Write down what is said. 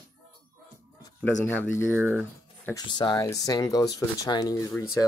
It doesn't have the year, extra size. Same goes for the Chinese retail.